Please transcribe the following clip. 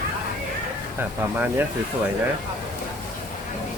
ประมาณเนี้ยสวยๆนะ